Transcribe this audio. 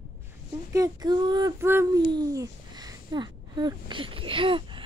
Get good for me.